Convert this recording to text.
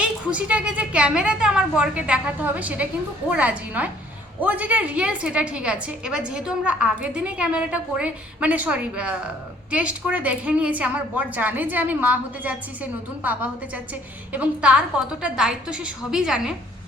এই খুশিটাকে যে ক্যামেরাতে আমার বরকে দেখাতে হবে সেটা কিন্তু ও রাজি নয়। ও যেটা রিয়েল সেটা ঠিক আছে। এবার যেহেতু আমরা আগের দিনে ক্যামেরাটা করে মানে সরি টেস্ট করে দেখে নিয়েছি, আমার বর জানে যে আমি মা হতে যাচ্ছি, সে নতুন পাপা হতে যাচ্ছে এবং তার কতটা দায়িত্ব সে সবই জানে।